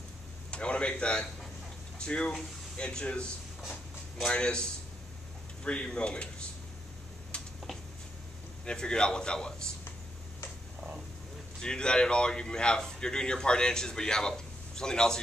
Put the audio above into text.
And I want to make that 2 inches minus 3 millimeters. And I figured out what that was. So you do that at all, you're doing your part in inches, but you have something else.